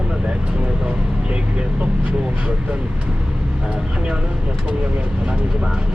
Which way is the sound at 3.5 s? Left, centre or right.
Right.